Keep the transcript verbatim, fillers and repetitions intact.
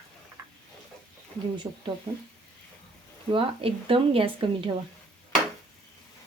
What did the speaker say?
घेऊ शकतो आपण, किंवा एकदम गॅस कमी ठेवा.